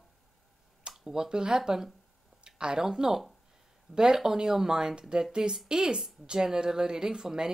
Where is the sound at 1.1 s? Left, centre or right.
Right.